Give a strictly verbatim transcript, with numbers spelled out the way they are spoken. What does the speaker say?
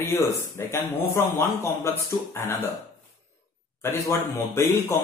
They can move from one complex to another. That is what mobile.